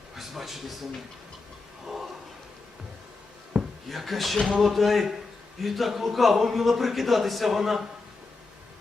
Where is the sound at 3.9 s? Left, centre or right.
Centre.